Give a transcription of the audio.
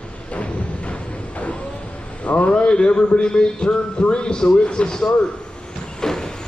All right, everybody made turn 3, so it's a start.